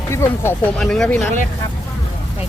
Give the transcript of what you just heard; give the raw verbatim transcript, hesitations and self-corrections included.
พี่ผมขอโฟมอันนึงนะพี่นะ เล็กครับ